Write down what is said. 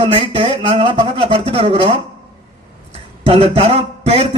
Night நாங்கெல்லாம் பக்கத்துல படுத்துட்டு இருக்கிறோம். அந்த தரம் பேர்த்து.